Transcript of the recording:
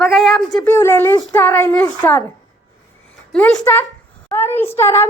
बघा, ही आमची पिवले लील स्टार आहे, लील स्टार, लील स्टार, रील स्टार.